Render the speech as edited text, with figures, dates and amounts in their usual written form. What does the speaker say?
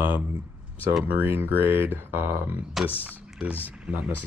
So marine grade, this is not necessarily.